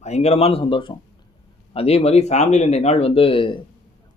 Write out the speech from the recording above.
பயங்கரமான சந்தோஷம். அதே மாதிரி ஃபேமிலியில் இன்றைய நாள் வந்து.